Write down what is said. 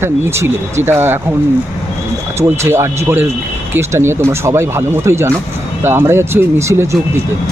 মিছিলে, যেটা এখন চলছে আরজিকরের কেসটা নিয়ে, তোমরা সবাই ভালো মতোই জানো। তা আমরা যাচ্ছি ওই মিছিলে যোগ দিতে।